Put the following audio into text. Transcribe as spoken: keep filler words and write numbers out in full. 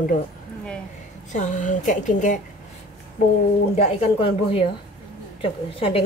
Nduk. Nggih. Sangkek iki nggih pundak ikan koyo mbuh ya. Sanding.